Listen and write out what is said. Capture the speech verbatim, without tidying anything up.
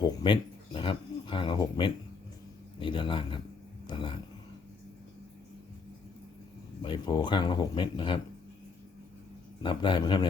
หกเม็ดนะครับ ข้างละหกเม็ด นี่ด้านล่างครับด้านล่าง ใบโพธิ์ข้างละหกเม็ดนะครับ นับได้ไหมครับเนี่ย